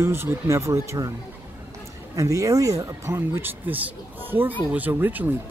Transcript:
Jews would never return. And the area upon which this Hurva was originally